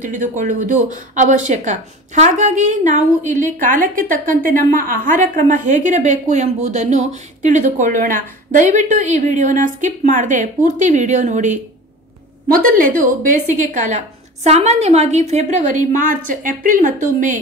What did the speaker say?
ತಿಳಿದುಕೊಳ್ಳುವುದು ಅವಶ್ಯಕ. ಹಾಗಾಗಿ ನಾವು ಇಲ್ಲಿ ಕಾಲಕ್ಕೆ ತಕ್ಕಂತೆ ನಮ್ಮ ಆಹಾರ ಕ್ರಮ ಹೇಗಿರಬೇಕು ಎಂಬುದನ್ನು ತಿಳಿದುಕೊಳ್ಳೋಣ. ದಯವಿಟ್ಟು ಈ ವಿಡಿಯೋನ ಸ್ಕಿಪ್ ಮಾಡದೆ ಪೂರ್ತಿ ವಿಡಿಯೋ ನೋಡಿ. ಮೊದಲನೇದು ಬೇಸಿಗೆ ಕಾಲ. ಸಾಮಾನ್ಯವಾಗಿ February, March, April ಮತ್ತು ಮೇ.